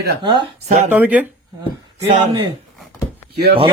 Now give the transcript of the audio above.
দেখ তো আমি কে? কে আপনি? ভালো।